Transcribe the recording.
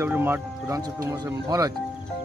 মাঠ প্রধান শিক্ষক মহাশয় মহারাজ।